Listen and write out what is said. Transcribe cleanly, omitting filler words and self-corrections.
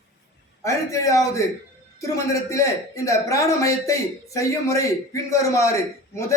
507வது திருமந்திரத்திலே இந்த பிராணமயத்தை செய்யும் முறை பின்வருமாறு.